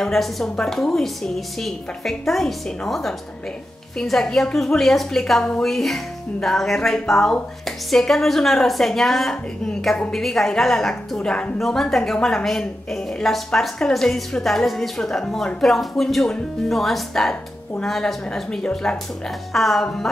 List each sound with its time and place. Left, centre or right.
0.0 s a woman's voice: centre